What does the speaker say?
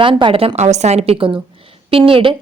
ഖുർആൻ പഠനം അവസാനിപ്പിക്കുന്നു. പിന്നീട്